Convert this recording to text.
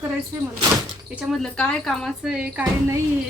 करायचं आहे मला. याच्यामधलं काय कामाचं आहे, काय नाही आहे.